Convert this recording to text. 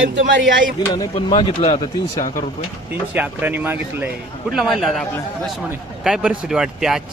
दिला नाही, पण मागितला आता 311 रुपये. 311नी मागितलंय. कुठला माल दादा आपला? दशमणे. काय परिस्थिती वाटते आज?